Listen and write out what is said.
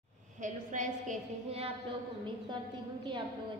Hello friends, कैसे हैं आप लोग? उम्मीद करती हूँ कि आप लोग।